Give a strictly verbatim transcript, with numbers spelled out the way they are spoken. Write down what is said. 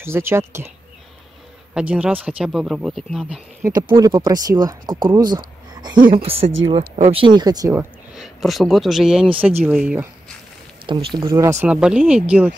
В зачатке один раз хотя бы обработать надо. Это поле попросила кукурузу. Я посадила. Вообще не хотела. Прошлый год уже я не садила ее. Потому что, говорю, раз она болеет, делать.